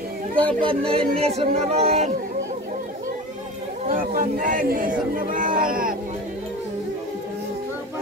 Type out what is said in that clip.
Tapan 9 Nesum Nabar. Tapan 9 Nesum Nabar.